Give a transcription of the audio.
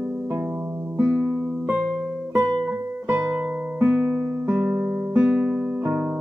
(no speech)